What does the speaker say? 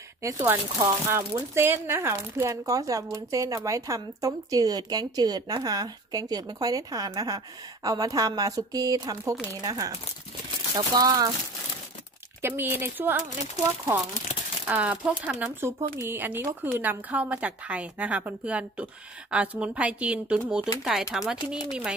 ในส่วนของวุ้นเส้นนะคะเพื่อนๆก็จะวุ้นเส้นเอาไว้ทำต้มจืด แกงจืดนะคะ แกงจืดไม่ค่อยได้ทานนะคะ เอามาทำมาสุกี้ทำพวกนี้นะคะ แล้วก็ จะมีในช่วงในพวกของ พวกทำน้ำซุปพวกนี้ อันนี้ก็คือนำเข้ามาจากไทยนะคะเพื่อนๆสมุนไพรจีนตุนหมูตุนไก่ถามว่าที่นี่มีไหม